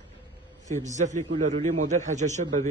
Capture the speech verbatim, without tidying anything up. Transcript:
فيه بزاف les couleurs و les modèles، حاجة شابه.